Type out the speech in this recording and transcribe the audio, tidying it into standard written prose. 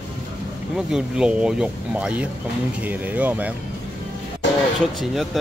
點解叫糯玉米啊？咁騎呢嗰個名。哦，出前一丁。